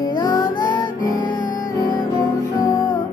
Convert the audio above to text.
On that beautiful shore.